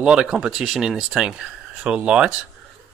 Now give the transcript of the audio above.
A lot of competition in this tank for light.